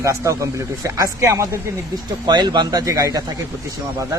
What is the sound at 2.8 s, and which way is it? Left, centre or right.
Speech, right.